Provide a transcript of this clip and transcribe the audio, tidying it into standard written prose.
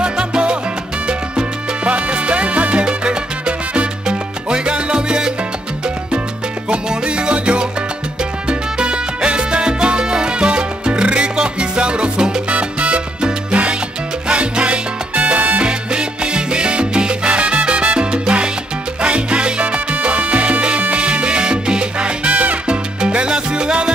Tambor, pa' que estén calientes. Óiganlo bien, como digo yo, este conjunto rico y sabroso. De la ciudad.